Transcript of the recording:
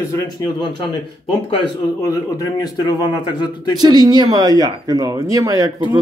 Jest ręcznie odłączany, pompka jest odrębnie sterowana, także tutaj... Czyli nie ma jak, no, nie ma jak po prostu.